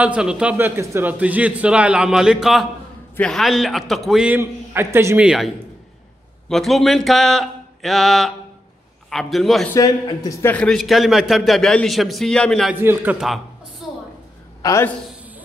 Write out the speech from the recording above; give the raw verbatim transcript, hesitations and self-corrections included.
سنطبق استراتيجية صراع العمالقة في حل التقويم التجميعي. مطلوب منك يا عبد المحسن أن تستخرج كلمة تبدأ بأل شمسية من هذه القطعة. الصور.